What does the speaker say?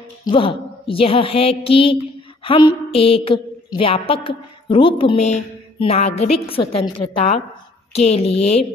वह यह है कि हम एक व्यापक रूप में नागरिक स्वतंत्रता के लिए।